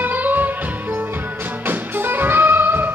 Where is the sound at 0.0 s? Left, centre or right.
Right.